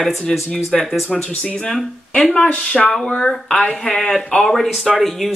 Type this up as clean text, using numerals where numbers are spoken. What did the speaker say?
To just use that this winter season. In my shower, I had already started using